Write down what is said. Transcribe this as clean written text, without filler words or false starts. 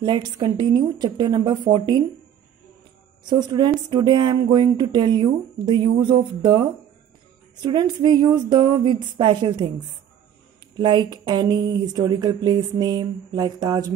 Let's continue chapter number 14. So students, today I am going to tell you the use of the. Students, we use the with special things like any historical place name like Taj.